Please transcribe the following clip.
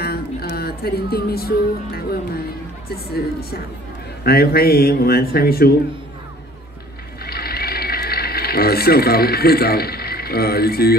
蔡林定秘书来为我们致辞一下。来，欢迎我们蔡秘书。校长、会长，以及。